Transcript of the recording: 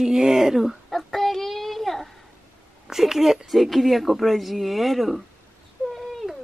Dinheiro? Eu queria. Você queria comprar dinheiro? Sim.